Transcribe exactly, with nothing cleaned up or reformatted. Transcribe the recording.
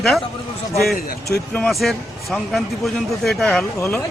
এটা যে চৈত্র মাসের সংক্রান্তি পর্যন্ত তো এটা হলো।